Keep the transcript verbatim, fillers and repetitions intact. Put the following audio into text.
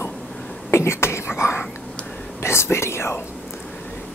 And you came along this video.